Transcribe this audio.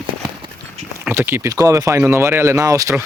Отакі підкови файно наварили на остро.